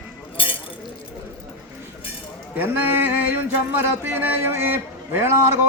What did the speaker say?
എന്നെയും ചമ്മരത്തിനെയും വേളാർ.